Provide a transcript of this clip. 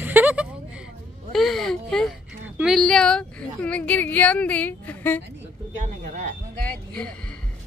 मिल लियो, मैं गिर गया आंधी। तू क्या नहीं कर रहा है?